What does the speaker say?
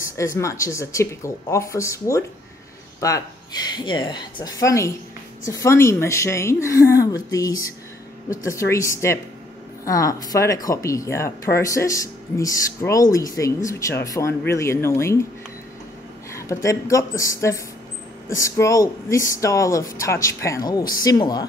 As much as a typical office would, but yeah, it's a funny machine with the three-step photocopy process and these scrolly things, which I find really annoying. But they've got the scroll, this style of touch panel or similar.